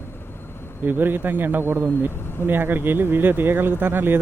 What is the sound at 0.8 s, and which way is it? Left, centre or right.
A man's voice, right.